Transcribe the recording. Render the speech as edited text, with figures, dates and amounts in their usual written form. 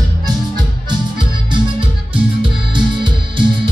(no speech)